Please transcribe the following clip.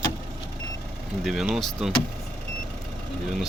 90,